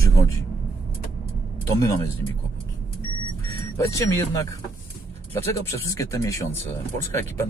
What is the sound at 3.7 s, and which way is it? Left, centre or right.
Speech, centre.